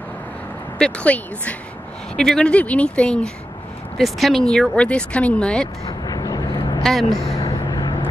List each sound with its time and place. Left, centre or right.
0.7 s speech: centre
4.0 s speech: centre
5.9 s vehicle: left
6.8 s speech: centre
7.4 s vehicle: left